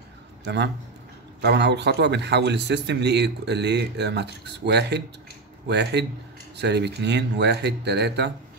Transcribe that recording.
تمام. طبعا أول خطوة بنحول ال system ل matrix: 1 1 -2 1 3.